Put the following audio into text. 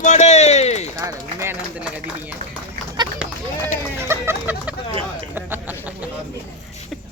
Sir, உண்மையா என்னன்னு தெரியல, கத்திட்டீங்க.